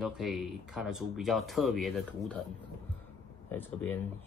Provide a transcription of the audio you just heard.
都可以看得出比较特别的图腾，在这边。